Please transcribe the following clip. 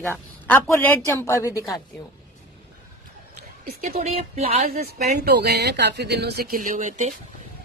आपको रेड चंपा भी दिखाती हूँ। इसके थोड़े ये फ्लावर्स स्पेंट हो गए हैं, काफी दिनों से खिले हुए थे।